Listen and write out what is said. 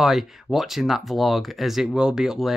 Watching that vlog, as it will be up later.